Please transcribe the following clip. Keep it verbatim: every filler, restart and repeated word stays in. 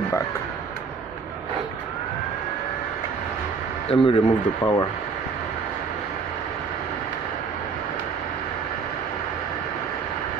Back. Let me remove the power.